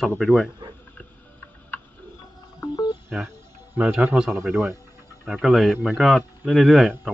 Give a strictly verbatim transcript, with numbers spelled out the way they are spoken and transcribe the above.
ศัพท์เราไปด้วย นะมันชาร์จโทรศัพท์เราไปด้วย แล้วก็เลยมันก็เล่นเรื่อยๆแต่